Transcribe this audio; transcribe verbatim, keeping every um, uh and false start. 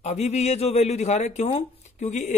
अभी भी ये जो वैल्यू दिखा रहा है, क्यों? क्योंकि।